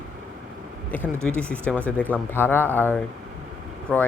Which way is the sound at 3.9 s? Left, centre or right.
Centre.